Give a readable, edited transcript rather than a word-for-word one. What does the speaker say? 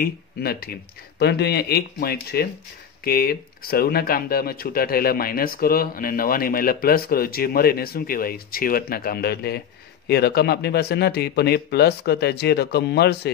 નથી. પરંતુ અહીંયા એક પોઈન્ટ છે કે શરૂના કામદારમાં છૂટા થયેલા માઇનસ કરો અને નવા નિમાયેલા પ્લસ કરો, જે મળે એને શું કહેવાય? છેવટના કામદાર. એટલે એ રકમ આપણી પાસે નથી, પણ એ પ્લસ કરતાં જે રકમ મળશે.